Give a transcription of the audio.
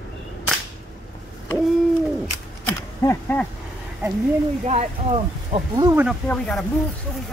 Ooh. And then we got a blue one up there. We got to move, so we